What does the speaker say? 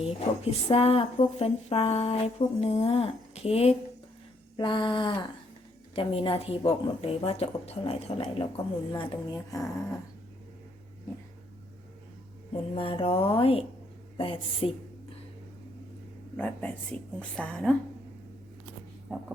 พวกพิซซ่า พวกเฟรนช์ฟราย พวกเนื้อ เค้ก ปลา จะมีนาทีบอกหมดเลยว่าจะอบเท่าไหร่เท่าไหร่ เราก็หมุนมาตรงนี้ค่ะ เนี่ย หมุนมา180 180 องศาเนาะ เราก็